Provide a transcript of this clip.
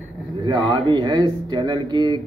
जैसे आप ही हैं इस चैनल की।